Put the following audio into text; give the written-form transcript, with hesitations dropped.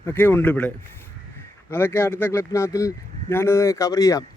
ഒക്കെ ഉണ്ട് ഇവിടെ. അതൊക്കെ അടുത്ത ക്ലിപ്പിനകത്തിൽ ഞാനത് കവർ ചെയ്യാം.